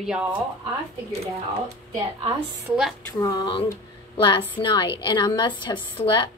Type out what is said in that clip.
Y'all, I figured out that I slept wrong last night, and I must have slept.